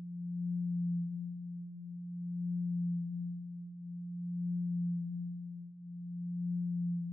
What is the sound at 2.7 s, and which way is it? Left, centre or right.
Singing bowl, centre.